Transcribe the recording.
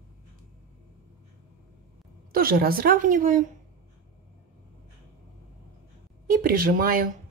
Тоже разравниваю и прижимаю.